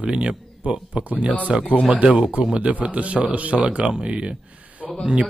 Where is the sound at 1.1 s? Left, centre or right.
Right.